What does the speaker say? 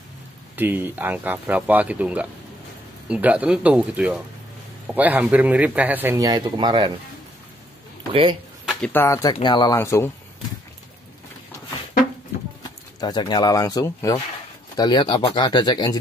Di angka berapa gitu, nggak tentu gitu ya. Pokoknya hampir mirip kayak Xenia itu kemarin. Oke, kita cek nyala langsung. Kita cek nyala langsung ya. Kita lihat apakah ada cek engine.